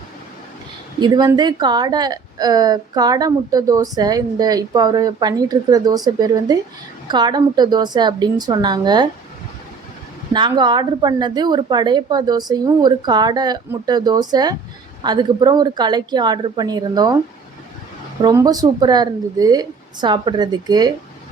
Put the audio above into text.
இது வந்து காடை முட்டை தோசை. இந்த இப்போ அவர் பண்ணிகிட்ருக்கிற தோசை பேர் வந்து காடை முட்டை தோசை அப்படின்னு சொன்னாங்க. நாங்கள் ஆர்டர் பண்ணது ஒரு படையப்பா தோசையும் ஒரு காடை முட்டை தோசை, அதுக்கப்புறம் ஒரு கலக்கி ஆர்டர் பண்ணியிருந்தோம். ரொம்ப சூப்பராக இருந்தது சாப்பிட்றதுக்கு.